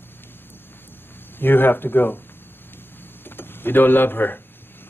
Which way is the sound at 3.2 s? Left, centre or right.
Left.